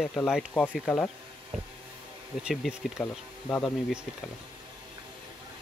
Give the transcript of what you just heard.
একটা light coffee colour, হচ্ছে biscuit colour, বাদামি বিস্কিট কালার।